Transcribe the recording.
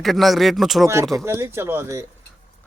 ಮಾರ್ಕೆಟ್ನಾಗ ರೇಟ್ನು ಚಲೋ ಕೊಡ್ತದ. ಮಾರ್ಕೆಟ್ನಲ್ಲಿ ಚಲೋ ಅದೇ.